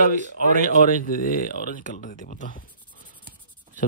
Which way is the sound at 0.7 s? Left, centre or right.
Left.